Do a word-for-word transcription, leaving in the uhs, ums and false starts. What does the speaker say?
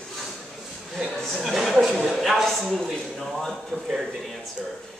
This is one question you're absolutely not prepared to answer.